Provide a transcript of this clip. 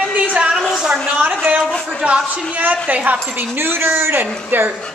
And these animals are not available for adoption yet. They have to be neutered and they're